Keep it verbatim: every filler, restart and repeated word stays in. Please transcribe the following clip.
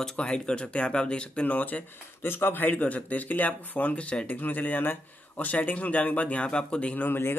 को हाइड कर सकते हैं। यहाँ पे आप देख सकते हैं नॉच है, तो इसको आप हाइड कर सकते हैं। इसके लिए आपको फ़ोन के सेटिंग्स में चले जाना है और सेटिंग्स में जाने के बाद यहाँ पे आपको देखने को मिलेगा।